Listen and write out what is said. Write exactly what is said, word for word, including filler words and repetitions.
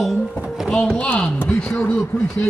Online. And we sure do appreciate.